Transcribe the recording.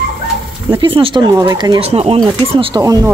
Написано, что новый, конечно, он написано, что он новый.